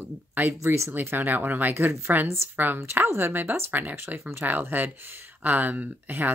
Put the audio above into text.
I recently found out one of my good friends from childhood, my best friend actually from childhood, has